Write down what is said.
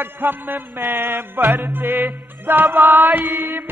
जख्म में भर दे दवाई।